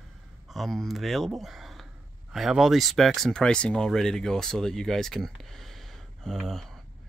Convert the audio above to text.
I'm available. I have all these specs and pricing all ready to go so that you guys can